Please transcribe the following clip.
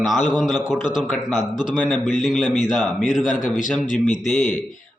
400 కోట్లతో కట్టిన అద్భుతమైన బిల్డింగ్ల మీద మీరు కనుక విషం జిమ్మితే.